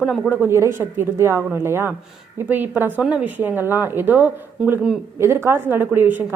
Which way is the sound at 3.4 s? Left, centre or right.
Right.